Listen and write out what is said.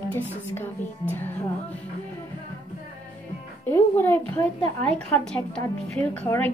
This is gonna be tough. Ooh, when I put the eye contact on Fuuko.